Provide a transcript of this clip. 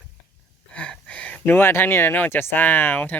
หนูว่าทางนี้นะน้องเจ้าสาว ทาง